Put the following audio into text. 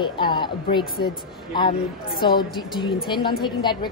Brexit. So do you intend on taking that